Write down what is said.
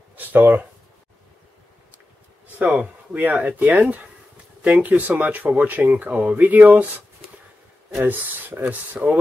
store. So we are at the end. Thank you so much for watching our videos. As always.